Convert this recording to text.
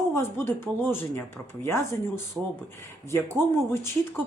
У вас буде положення про пов'язані особи, в якому ви чітко